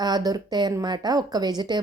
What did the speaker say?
దొరుకుతాయి అన్నమాట. ఒక్క వెజిటేబుల్.